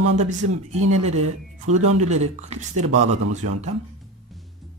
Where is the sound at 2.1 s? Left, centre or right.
Right.